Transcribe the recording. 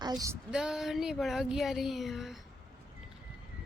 આજ 10 નહીં પણ 11.